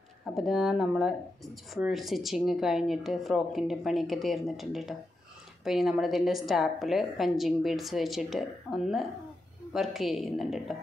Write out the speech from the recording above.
അപ്പോൾ ഇതാ നമ്മൾ ഫുൾ സ്റ്റിച്ചിങ് കഴിഞ്ഞിട്ട് ഫ്രോക്കിന്റെ പണിയൊക്കെ തീർന്നിട്ടുണ്ട് കേട്ടോ. അപ്പോൾ ഇനി നമ്മളിതിന്റെ സ്റ്റാപ്പിൽ പഞ്ചിങ് ബീഡ്സ് വെച്ചിട്ട് ഒന്ന് വർക്ക് ചെയ്യുന്നുണ്ട് കേട്ടോ.